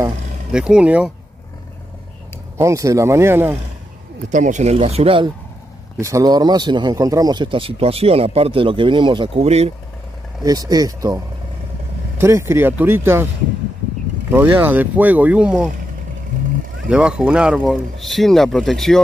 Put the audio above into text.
De junio, 11 de la mañana, estamos en el basural de Salvador Mazza y nos encontramos esta situación. Aparte de lo que venimos a cubrir, es esto: tres criaturitas rodeadas de fuego y humo, debajo de un árbol, sin la protección.